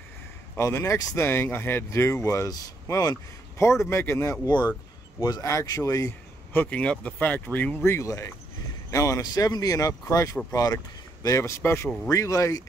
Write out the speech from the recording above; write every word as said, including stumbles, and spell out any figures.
Uh, the next thing I had to do was, well, and part of making that work was actually hooking up the factory relay. Now on a seventy and up Chrysler product, they have a special relay.